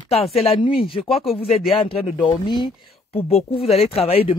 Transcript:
Temps, c'est la nuit. Je crois que vous êtes déjà en train de dormir. Pour beaucoup, vous allez travailler demain.